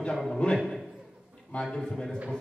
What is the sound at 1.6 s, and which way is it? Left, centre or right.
Speech, centre.